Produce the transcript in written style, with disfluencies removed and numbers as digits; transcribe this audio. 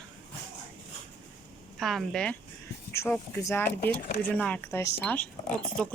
Pembe. Çok güzel bir ürün arkadaşlar. 39.